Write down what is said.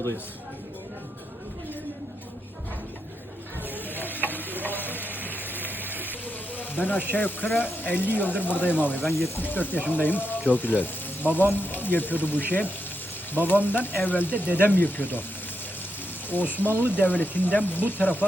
Buradayız. Ben aşağı yukarı 50 yıldır buradayım abi. Ben 74 yaşındayım. Çok güzel. Babam yapıyordu bu işi. Babamdan evvel de dedem yapıyordu. Osmanlı Devleti'nden bu tarafa.